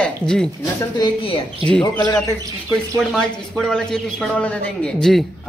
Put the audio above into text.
जी। नस्ल तो एक ही है जी। दो कलर आते हैं, इसको स्पॉट माल स्पॉट वाला चाहिए तो स्पॉट वाला दे देंगे जी।